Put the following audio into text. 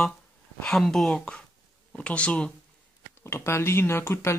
Hamburg oder so. Oder Berlin, na gut, Berlin.